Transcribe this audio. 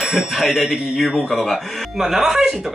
大々的に言うもんかどうか。まあ生配信とか。